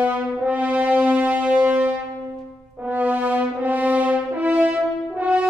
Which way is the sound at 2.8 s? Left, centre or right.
Right.